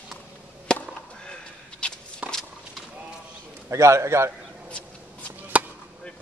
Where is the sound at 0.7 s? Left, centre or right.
Centre.